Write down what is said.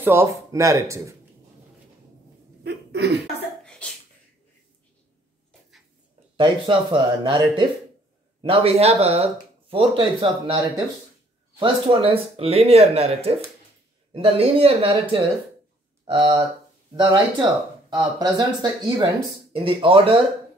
Of narrative. Types of narrative. Now we have four types of narratives. First one is linear narrative. In the linear narrative, the writer presents the events in the order.